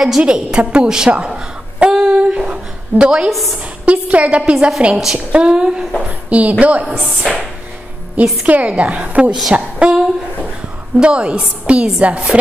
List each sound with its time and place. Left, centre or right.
0.2 s a woman's voice: right
3.3 s a woman's voice: centre
3.8 s a woman's voice: right
4.9 s a woman's voice: centre
5.3 s speech: centre
6.0 s a woman's voice: right
9.5 s a sound: centre
11.0 s a woman's voice: right